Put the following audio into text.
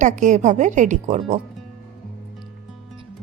এভাবে রেডি করব।